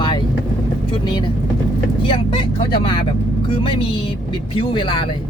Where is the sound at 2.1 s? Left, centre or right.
Left.